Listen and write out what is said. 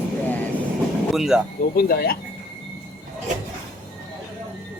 जा. झोपून जाऊया.